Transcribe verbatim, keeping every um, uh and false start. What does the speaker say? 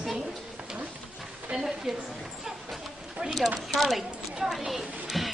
Stand up, kids. Where'd he go? Charlie. Charlie.